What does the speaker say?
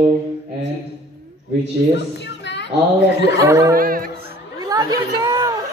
And which is I love you all. We love you too.